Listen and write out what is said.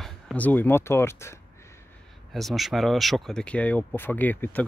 Az új motort. Ez most már a sokadik ilyen jópofa gép itt a